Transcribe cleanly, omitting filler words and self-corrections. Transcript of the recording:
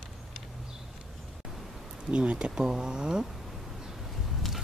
You want the ball?